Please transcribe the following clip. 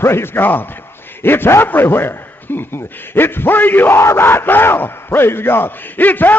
Praise God. It's everywhere. It's where you are right now. Praise God. It's